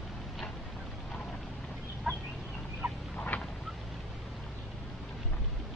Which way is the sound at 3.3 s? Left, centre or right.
Left.